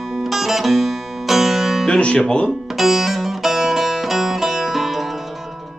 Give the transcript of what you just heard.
Dönüş yapalım.